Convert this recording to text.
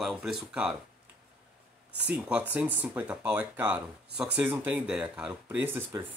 É um preço caro. Sim, 450 pau é caro. Só que vocês não têm ideia, cara. O preço desse perfume.